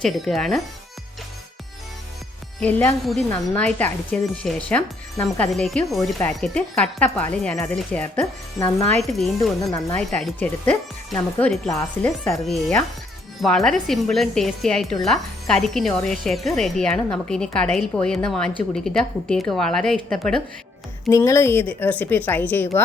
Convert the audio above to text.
അടിച്ചെടുക്കുകയാണ്. എല്ലാം കൂടി നന്നായിട്ട് അടിച്ചതിന് ശേഷം നമുക്കതിലേക്ക് ഒരു പാക്കറ്റ് കട്ടപ്പാൽ ഞാൻ അതിൽ ചേർത്ത് നന്നായിട്ട് വീണ്ടും ഒന്ന് നന്നായിട്ട് അടിച്ചെടുത്ത് നമുക്ക് ഒരു ഗ്ലാസ്സിൽ സെർവ് ചെയ്യാം. വളരെ സിമ്പിളും ടേസ്റ്റി ആയിട്ടുള്ള കരിക്കിന്റെ ഓറിയോ ഷേക്ക് റെഡിയാണ്. നമുക്കിനി കടയിൽ പോയി എന്ന് വാങ്ങിച്ചു കുടിക്കുക. കുട്ടികൾക്ക് വളരെ ഇഷ്ടപ്പെടും. നിങ്ങൾ ഈ റെസിപ്പി ട്രൈ ചെയ്യുക.